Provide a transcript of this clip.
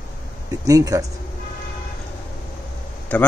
اتنين كارت. تمام.